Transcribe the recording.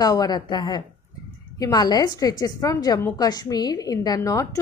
हुआ रहता है। Himalaya stretches from Jammu Kashmir in the north to